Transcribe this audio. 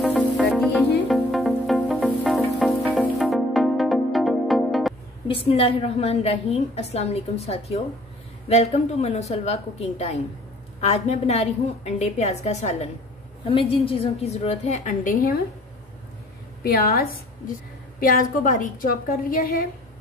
कर दिए हैं। बिस्मिल्लाहिर्रहमानिर्रहीम। अस्सलाम वालेकुम साथियों, welcome to Mano Salwa cooking time. आज मैं बना रही हूँ अंडे प्याज का सालन। हमें जिन चीज़ों की ज़रूरत है, अंडे हैं, प्याज, जिस प्याज को बारीक चॉप कर लिया है।